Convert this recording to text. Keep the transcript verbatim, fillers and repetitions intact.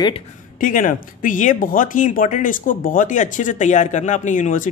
ठीक है ना। तो ये बहुत ही इंपॉर्टेंट, इसको बहुत ही अच्छे से तैयार करना अपनी यूनिवर्सिटी।